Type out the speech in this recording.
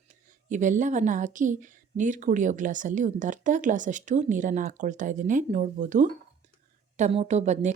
ಇವೆಲ್ಲವನ್ನು ಹಾಕಿ ನೀರು ಕುಡಿಯೋ ಗ್ಲಾಸಲ್ಲಿ ಒಂದು ಅರ್ಧ ಗ್ಲಾಸಷ್ಟು ನೀರನ್ನು ಹಾಕ್ಕೊಳ್ತಾ ಇದ್ದೀನಿ. ನೋಡ್ಬೋದು, ಟೊಮೊಟೊ, ಬದನೆ.